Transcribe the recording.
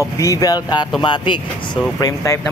V-belt automatic. So frame type.